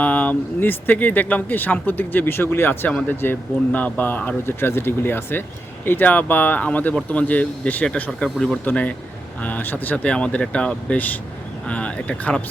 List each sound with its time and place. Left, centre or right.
0.0 s speech: left
4.4 s speech: left; by 12.4 s centre